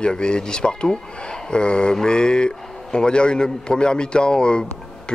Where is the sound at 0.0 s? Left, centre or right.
Left.